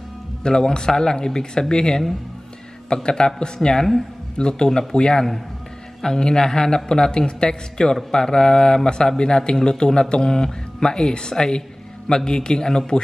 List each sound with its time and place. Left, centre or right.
0.4 s a man's voice: left
3.7 s speech: centre
4.4 s a man's voice: left